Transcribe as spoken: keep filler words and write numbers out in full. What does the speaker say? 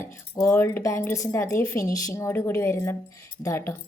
Gold ബാംഗിൾസിന്റെ അതേ ഫിനിഷിങ്ങോട് കൂടി വരുന്ന ഇതാട്ടോ.